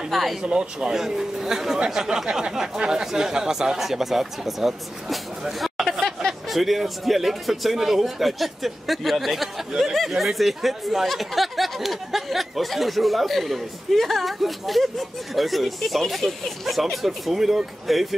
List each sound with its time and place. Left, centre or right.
0.1 s speech: centre
0.4 s speech: centre
6.2 s a sound: centre
6.5 s speech: centre